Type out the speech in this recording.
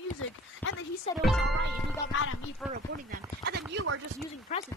Music, and then he said it was alright, and he got mad at me for reporting them. And then you are just using presents.